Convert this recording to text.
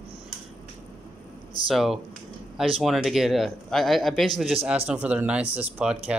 So I just wanted to get I basically just asked them for their nicest podcast.